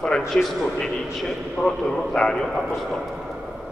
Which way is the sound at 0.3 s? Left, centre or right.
Centre.